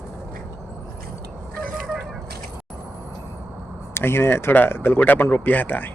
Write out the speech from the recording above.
અહીં મેં થોડા ગલગોટા પણ રોપ્યા હતા.